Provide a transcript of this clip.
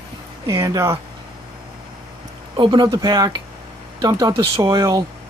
And opened up the pack, dumped out the soil.